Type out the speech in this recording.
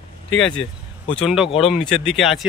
ঠিক আছে। প্রচণ্ড গরম, নিচের দিকে আছি।